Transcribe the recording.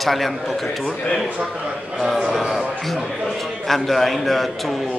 Italian Poker Tour. And in the two